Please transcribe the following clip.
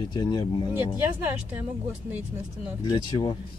Я тебя не обманывал. Нет, я знаю, что я могу остановиться на остановке. Для чего?